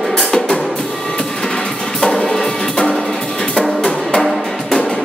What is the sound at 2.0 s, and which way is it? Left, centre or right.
Music, centre.